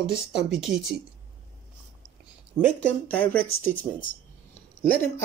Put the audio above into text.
This ambiguity. Make them direct statements. Let them.